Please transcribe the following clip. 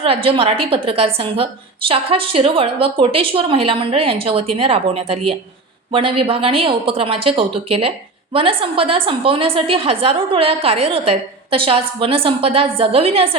राज्य मराठी पत्रकार संघ शाखा शिरवळ व कोटेश्वर महिला मंडळ यांच्या वतीने राबवण्यात आली आहे. वन विभागाने या उपक्रमाचे कौतुक केले. वनसंपदा संपवण्यासाठी हजारो टोळ्या कार्यरत आहेत, तशाच वनसंपदा जगविण्यासाठी.